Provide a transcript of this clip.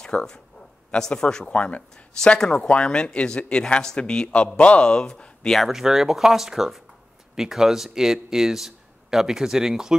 Curve. That's the first requirement. Second requirement is it has to be above the average variable cost curve because it includes